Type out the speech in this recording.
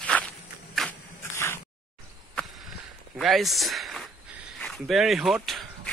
Guys, very hot.